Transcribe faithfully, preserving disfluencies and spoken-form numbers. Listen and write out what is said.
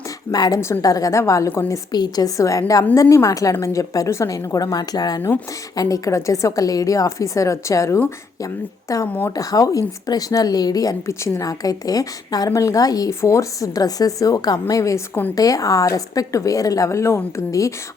Madams ఉంటారు కదా, వాళ్ళు కొన్ని స్పీచెస్ అండ్ అందరినీ మాట్లాడమని చెప్పారు. సో నేను కూడా మాట్లాడాను. అండ్ ఇక్కడ వచ్చేసి ఒక లేడీ ఆఫీసర్ వచ్చారు. ఎంత మోట how inspirational lady అనిపించింది నాకైతే. నార్మల్గా ఈ ఫోర్స్ డ్రెస్సెస్ ఒక అమ్మాయి వేసుకుంటే ఆ రెస్పెక్ట్ వేరే లెవెల్లో ఉంటుంది.